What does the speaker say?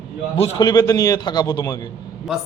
Burj খলিফাতে নিয়ে থাকাবো তোমাকে।